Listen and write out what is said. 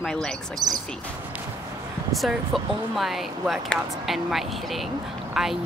My legs, like my feet. So for all my workouts and my hitting, I